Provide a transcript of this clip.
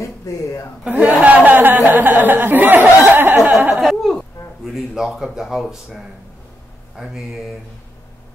There. Really lock up the house, and I mean.